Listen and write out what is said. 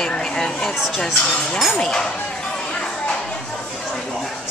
And it's just yummy.